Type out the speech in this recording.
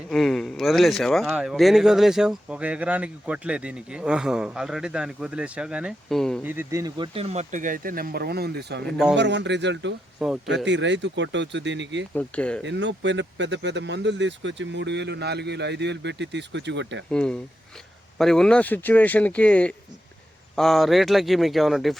వదిలేసావా? దేనికి వదిలేసావు? ఒక ఎకరానికి కొట్టలే దీనికి. ఆల్రెడీ దానికి వదిలేసా. కానీ ఇది దీన్ని కొట్టిన మట్టుగా అయితే నెంబర్ 1 ఉంది స్వామి. Number 1 result. ప్రతి రైతు కొట్టవచ్చు దీనికి. ఎన్నో పెద్ద పెద్ద మందులు తీసుకొచ్చి 3000, 4000, 5000 పెట్టి తీసుకొచ్చి కొట్టా. మరి ఉన్న సిచ్యువేషన్కి ఆ రేట్లకి మీకు ఏమైనా డిఫరెన్స్?